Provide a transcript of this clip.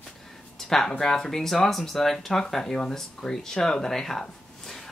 To Pat McGrath for being so awesome so that I could talk about you on this great show that I have.